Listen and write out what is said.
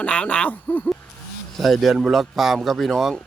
หนาวหนาว ไส้เดือนบุรักฟาร์มครับพี่น้อง